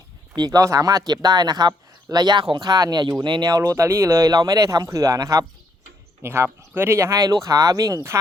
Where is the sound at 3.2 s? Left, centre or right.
Right.